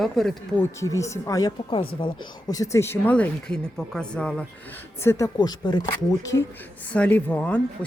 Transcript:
Передпокій 8. А, я показувала. Ось оцей ще маленький не показала. Це також передпокій, Саліван. Ось.